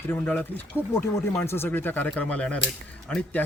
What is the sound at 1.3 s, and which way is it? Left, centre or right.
Speech, left.